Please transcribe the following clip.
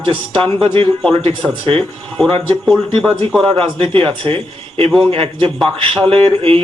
যে স্টানবাজির পলিটিক্স আছে, ওনার যে পোল্টিবাজি করার রাজনীতি আছে এবং এক যে বাকশালের এই